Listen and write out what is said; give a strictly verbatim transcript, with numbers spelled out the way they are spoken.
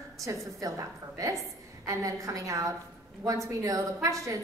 To fulfill that purpose, and then coming out, once we know the questions,